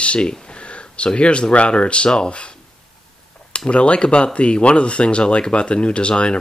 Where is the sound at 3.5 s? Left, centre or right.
Left.